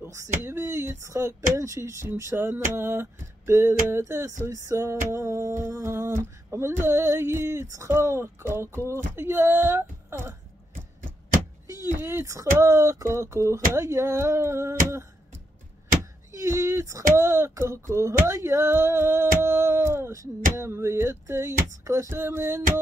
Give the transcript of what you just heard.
וכסיבי יצחק בן 60 שנה בלדת סויסם. אמר יצחק הכהיה, יצחק הכהיה, יצחק הכהיה, שנאמר ויתא יצחק השם.